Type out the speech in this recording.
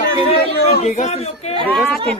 Llegaste con